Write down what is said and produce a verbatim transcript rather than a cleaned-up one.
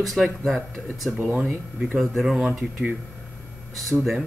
Looks like that it's a baloney because they don't want you to sue them.